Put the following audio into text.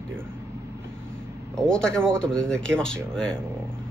っていう。大竹誠も全然消えましたけどね、もう。